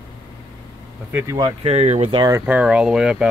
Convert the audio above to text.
A 50 watt carrier with the RF power all the way up out